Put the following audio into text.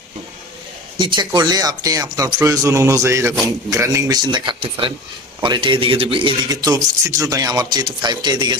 ইচ্ছা করলে আপনি আপনার প্রয়োজন অনুযায়ী এরকম গ্রাইন্ডিং মেশিনটা কাটতে পারেন। আমার এটা এদিকে দেবে, এদিকে তো ছিদ্র নাই, আমার যেহেতু পাইপটা এদিকে।